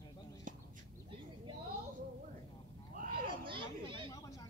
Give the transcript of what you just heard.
Go away.